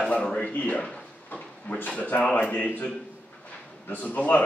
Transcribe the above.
Letter right here, which the town I gave to, this is the letter.